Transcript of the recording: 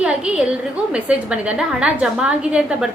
ಆಗಿ ಎಲ್ರಿಗೂ ಮೆಸೇಜ್ ಬಂದಿದೆ, ಅಂದ್ರೆ ಹಣ ಜಮಾ ಆಗಿದೆ ಅಂತ.